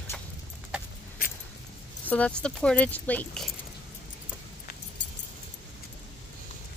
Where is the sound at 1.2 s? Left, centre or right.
Left.